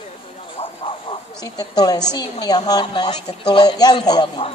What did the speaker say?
Sitten tulee Sinni ja Hanna ja sitten tulee Jäyhä ja Minna.